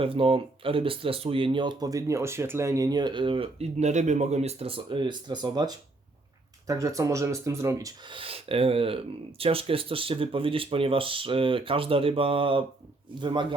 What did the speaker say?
Pewno ryby stresuje nieodpowiednie oświetlenie, inne ryby mogą je stresować. Także co możemy z tym zrobić? Ciężko jest też się wypowiedzieć, ponieważ każda ryba wymaga